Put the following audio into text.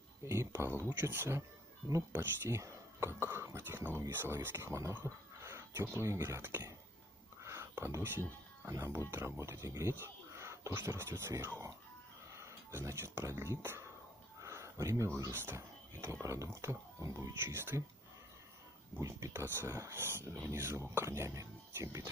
И получится, ну, почти как по технологии соловецких монахов, теплые грядки. Под осень она будет работать и греть то, что растет сверху. Значит, продлит время выроста этого продукта. Он будет чистый, будет питаться внизу корнями тем питанием.